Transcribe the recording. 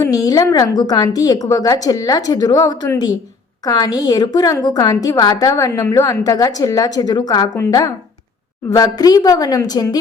నీలం రంగు కాంతి ఎక్కువగా చెల్లాచెదురు అవుతుంది. కానీ ఎరుపు రంగు కాంతి వాతావరణంలో అంతగా చెల్లాచెదురు కాకుండా వక్రీభవనం చెంది.